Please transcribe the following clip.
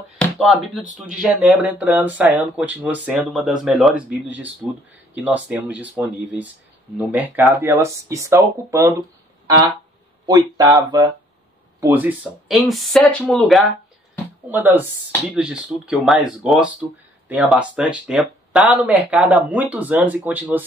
Então a Bíblia de Estudo de Genebra, entrando, saindo, continua sendo uma das melhores Bíblias de estudo que nós temos disponíveis no mercado e ela está ocupando a oitava posição. Em sétimo lugar, uma das Bíblias de estudo que eu mais gosto, tem há bastante tempo, está no mercado há muitos anos e continua